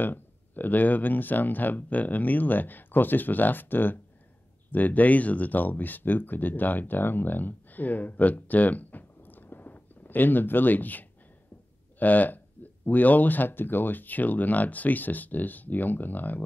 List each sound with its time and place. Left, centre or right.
0.0 s speech: left